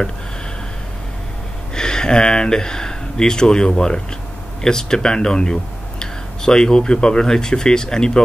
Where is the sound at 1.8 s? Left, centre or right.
Centre.